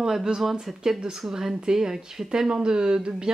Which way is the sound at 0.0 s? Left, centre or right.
Centre.